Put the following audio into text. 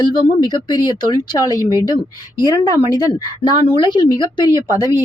செல்வமும் மிகப்பெரிய தொழிற்சாலையும் வேண்டும். இரண்டாம் மனிதன், நான் உலகில் மிகப்பெரிய பதவியை